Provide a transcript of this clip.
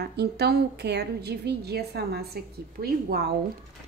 Então, eu quero dividir essa massa aqui por igual.